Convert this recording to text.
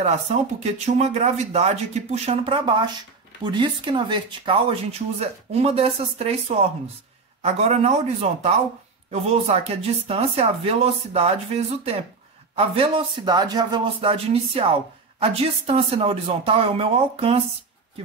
Porque tinha uma gravidade aqui puxando para baixo. Por isso que na vertical a gente usa uma dessas três fórmulas. Agora na horizontal eu vou usar que a distância é a velocidade vezes o tempo. A velocidade é a velocidade inicial. A distância na horizontal é o meu alcance, que